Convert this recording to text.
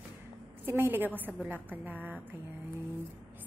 Kasi mahilig ako sa bulaklak. Ayan.